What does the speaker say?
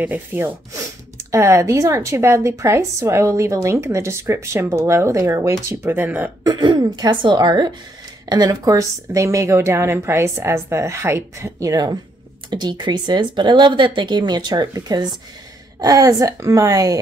They feel. These aren't too badly priced, so I will leave a link in the description below. They are way cheaper than the Kessel Art. And then, of course, they may go down in price as the hype, you know, decreases. But I love that they gave me a chart because as my